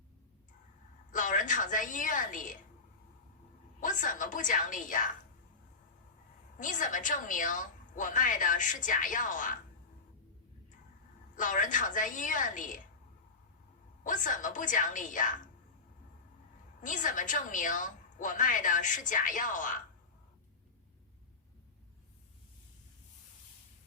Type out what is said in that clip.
老人躺在医院里，我怎么不讲理呀？你怎么证明我卖的是假药啊？老人躺在医院里，我怎么不讲理呀？你怎么证明我卖的是假药啊？